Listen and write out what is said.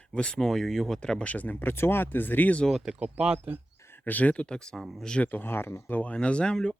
Весною його треба ще з ним працювати, зрізувати, копати. Жито так само. Жито гарно впливає на землю.